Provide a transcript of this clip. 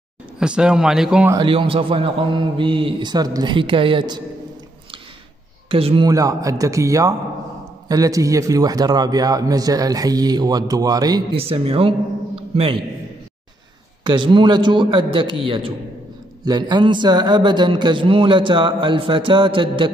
السلام عليكم. اليوم سوف نقوم بسرد الحكاية كجمولة الذكية التي هي في الوحدة الرابعة مجال الحي والدواري. استمعوا معي. كجمولة الذكية. لن أنسى أبدا كجمولة الفتاة الذكية.